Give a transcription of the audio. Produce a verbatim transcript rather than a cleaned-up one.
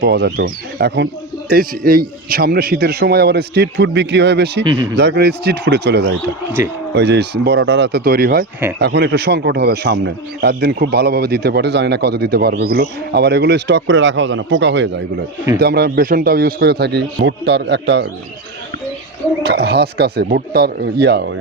পাওয়া যেত। এখন এই এই সামনে শীতের সময় আবার স্ট্রিট ফুড বিক্রি হয় বেশি, যার কারণে স্ট্রিট ফুডে চলে যায় এটা। জি। ওই যে বড় টারাতে তৈরি হয়। হ্যাঁ। এখন একটু সংকট হবে সামনে, একদিন খুব ভালোভাবে দিতে পারে, জানি না কত দিতে পারবে এগুলো। আবার এগুলো স্টক করে রাখাও যায় না, পোকা হয়ে যায় এগুলো। তো আমরা বেসনটাও ইউজ করে থাকি। ভুট্টার একটা হাস্ক আছে, ভুট্টার ইয়া।